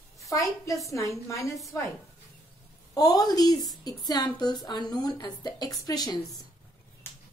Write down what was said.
5 plus 9 minus y. All these examples are known as the expressions.